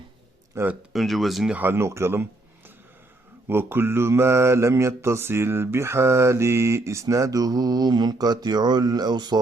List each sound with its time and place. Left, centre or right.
0.6 s mantra: right
0.9 s speech: centre
1.5 s speech: right
1.8 s mantra: right
3.4 s mantra: right
8.2 s speech: right